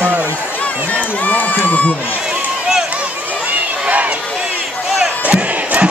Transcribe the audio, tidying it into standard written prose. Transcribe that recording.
And Ross on the play.